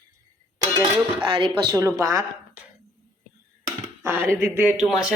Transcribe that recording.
তো যাই হোক, আর এ পাশে হলো ভাত, আর এদিক দিয়ে একটু মাছের।